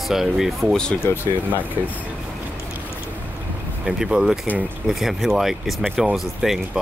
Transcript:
So we're forced to go to Macca's. And people are looking at me like it's McDonald's a thing, but.